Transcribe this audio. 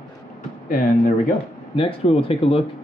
And there we go. Next, we will take a look.